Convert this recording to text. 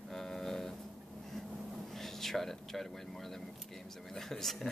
Try to win more of them games than we lose.